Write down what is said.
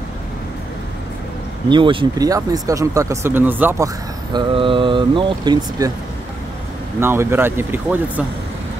Не очень приятный, скажем так, особенно запах. Но, в принципе, нам выбирать не приходится.